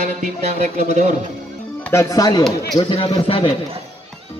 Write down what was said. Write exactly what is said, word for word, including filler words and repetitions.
Ng team ng Reclamador. Dagsalio, jersey number seven.